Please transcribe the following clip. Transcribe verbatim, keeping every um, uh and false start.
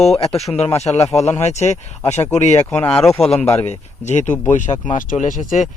এত সুন্দর মাশাআল্লাহ ফলন হয়েছে। আশা করি এখন আরও ফলন বাড়বে, যেহেতু বৈশাখ মাস চলে এসেছে।